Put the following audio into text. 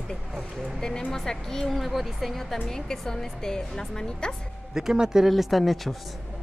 Tenemos aquí un nuevo diseño también que son las manitas. ¿De qué material están hechos?